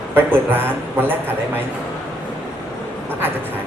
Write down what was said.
ไปเปิดร้านวันแรกขายได้ไหม มันอาจจะขาย